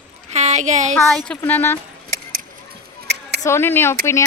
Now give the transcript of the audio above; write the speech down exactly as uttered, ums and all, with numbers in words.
Hi guys. Hi చెప్పు నాన్న. Sony, నీ ఒపీనియన్?